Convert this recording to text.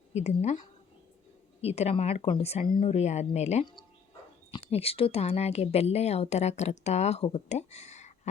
ಇದನ್ನು ಈ ಥರ ಮಾಡಿಕೊಂಡು ಸಣ್ಣ ಉರಿ ಆದಮೇಲೆ ನೆಕ್ಸ್ಟು ತಾನಾಗೆ ಬೆಲ್ಲ ಯಾವ ಥರ ಕರಗ್ತಾ ಹೋಗುತ್ತೆ.